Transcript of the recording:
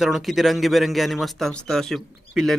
मित्रांनो, किती रंगीबेरंगी आणि मस्त मस्त असे पिल्ले.